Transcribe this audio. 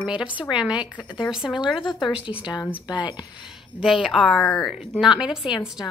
Made of ceramic. They're similar to the Thirsty Stones, but they are not made of sandstone.